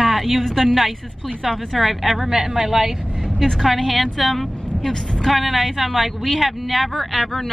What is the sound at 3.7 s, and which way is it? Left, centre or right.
A woman's voice, centre.